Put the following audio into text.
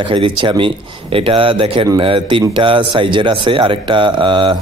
দেখাই দিচ্ছি আমি। এটা দেখেন তিনটা সাইজের আছে, আরেকটা।